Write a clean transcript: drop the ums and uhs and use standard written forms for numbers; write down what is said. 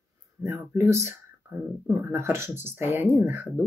Плюс, ну, она в хорошем состоянии, на ходу.